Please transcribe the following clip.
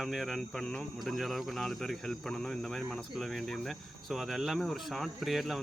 ஃபேமிலியை ரன் பண்ணணும், முடிஞ்ச அளவுக்கு 4 பேருக்கு ஹெல்ப் பண்ணணும், இந்த மாதிரி மனசுக்குள்ளே வேண்டியிருந்தேன். ஸோ அது எல்லாமே ஒரு ஷார்ட் பீரியடில்.